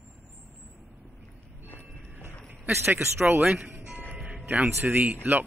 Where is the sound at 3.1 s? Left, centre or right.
Right.